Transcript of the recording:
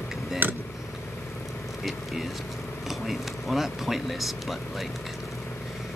Then it is well, not pointless, but like.